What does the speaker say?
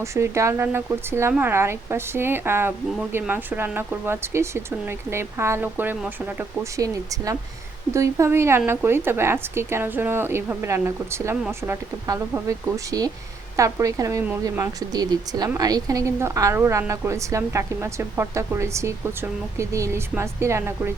মসুরির ডাল রান্না করছিলাম, আর আরেক পাশে মুরগির মাংস রান্না করবো আজকে, সেজন্য এখানে ভালো করে মশলাটা কষিয়ে নিচ্ছিলাম। দুইভাবেই রান্না করি, তবে আজকে কেন যেন এভাবে রান্না করছিলাম। মশলাটাকে ভালোভাবে কষিয়ে তারপর এখানে আমি মুরগির মাংস দিয়ে দিচ্ছিলাম। আর এখানে কিন্তু আরও রান্না করেছিলাম, টাকি মাছের ভর্তা করেছি, কচুরমুখী দিয়ে ইলিশ মাছ দিয়ে রান্না করেছি।